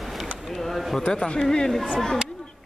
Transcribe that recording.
Вот это? Шевелится, ты видишь?